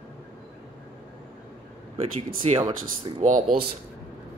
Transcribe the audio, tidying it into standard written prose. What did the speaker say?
But you can see how much this thing wobbles.